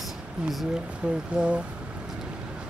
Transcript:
Easier right now.